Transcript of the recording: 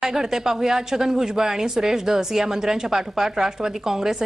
काय घडते पाहूया. छगन भुजबळ आणि सुरेश धस या मंत्र्यांच्या पाठोपाठ राष्ट्रवादी काँग्रेस.